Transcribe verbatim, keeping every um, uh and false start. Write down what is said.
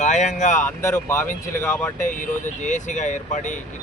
గాయంగా అందరూ భావించారు కాబట్టి ఈరోజు జేఏసీగా ఏర్పడి.